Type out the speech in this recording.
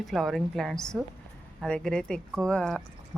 Flowering plants నా దగ్గర అయితే ఎక్కువగా.